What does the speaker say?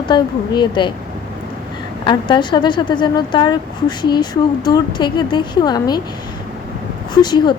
ভরিয়ে দেয়। আর তার সাথে সাথে যেন তার খুশি সুখ দূর থেকে দেখেও আমি খুশি হতে।